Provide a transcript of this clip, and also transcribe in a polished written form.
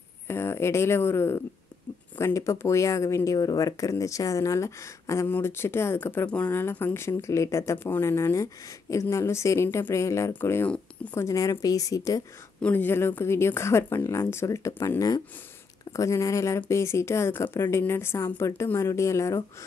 இடையில ஒரு கண்டிப்பாக போயே ஆக வேண்டிய ஒரு ஒர்க் இருந்துச்சு. அதனால் அதை முடிச்சுட்டு அதுக்கப்புறம் போனனால ஃபங்க்ஷனுக்கு லேட்டாக தான் போனேன் நான். இருந்தாலும் சரின்ட்டு அப்புறம் எல்லாருக்கூடயும் கொஞ்ச நேரம் பேசிட்டு முடிஞ்ச அளவுக்கு வீடியோ கவர் பண்ணலான்னு சொல்லிட்டு பண்ணேன். கொஞ்ச நேரம் எல்லோரும் பேசிட்டு அதுக்கப்புறம் டின்னர் சாப்பிட்டு மறுபடியும் எல்லோரும்.